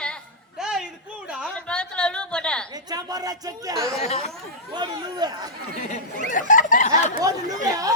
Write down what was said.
டேய், இது பூடா. இது பக்கத்துல லூ போட்ட. சாம்பாரா செக்க போடு லூவு. போடு லூவு.